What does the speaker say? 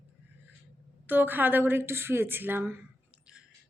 তো খাওয়া দাওয়া করে একটু শুয়েছিলাম।